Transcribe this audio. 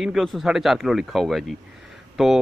3 kilo से 4.5 kilo लिखा हुआ है जी। तो।